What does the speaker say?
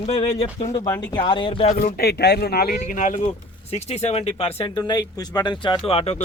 80,000 చెప్తుండు. బండికి 6 ఎయిర్ బ్యాగులు ఉంటాయి. టైర్లు నాలుగిటికి నాలుగు 60-70% ఉన్నాయి. Push button start, auto.